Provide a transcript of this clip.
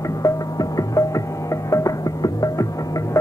(no speech)